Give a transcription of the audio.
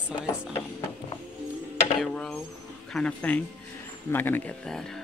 Size bureau kind of thing. I'm not gonna get that.